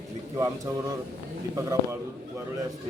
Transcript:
किंवा आमच्याबरोबर दीपकराव वारुळे असतील.